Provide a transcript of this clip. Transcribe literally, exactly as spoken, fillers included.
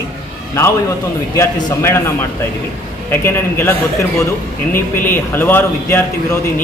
ನಾವು ಇವತ್ತೊಂದು ವಿದ್ಯಾರ್ಥಿ ಸಮ್ಮೇಳನ ಮಾಡ್ತಾ ಇದ್ದೀವಿ. ಯಾಕೆಂದರೆ ನಿಮಗೆಲ್ಲ ಗೊತ್ತಿರ್ಬೋದು, ಎನ್ ಇ ಪಿಲಿ ಹಲವಾರು ವಿದ್ಯಾರ್ಥಿ ವಿರೋಧಿ.